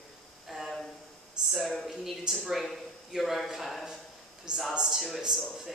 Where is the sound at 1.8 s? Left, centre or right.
Centre.